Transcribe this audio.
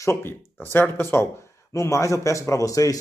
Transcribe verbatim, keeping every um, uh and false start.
Shopee, tá certo, pessoal? No mais, eu peço para vocês.